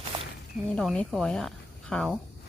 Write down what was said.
นี่ดอกนี้สวยอะขาว